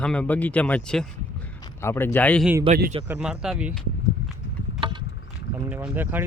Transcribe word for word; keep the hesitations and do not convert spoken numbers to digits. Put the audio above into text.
સામે બગીચામાં જ છે. આપણે જઈએ એ બાજુ ચક્કર મારતા આવીએ, તમને પણ દેખાડી.